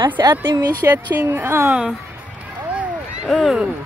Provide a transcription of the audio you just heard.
Si Ate Misha Ching, ah. Oh.